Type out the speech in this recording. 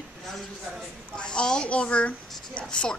All over 4.